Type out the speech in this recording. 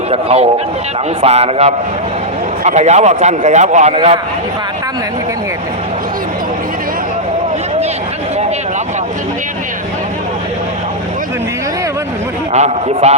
จะเข้าหลังฝานะครับ เอาขยับออกท่านขยับออกนะครับ ฝาตั้มนั้นมีเป็นเหตุ ขึ้นดีนะเนี่ยมัน อ่ะยีฟ้า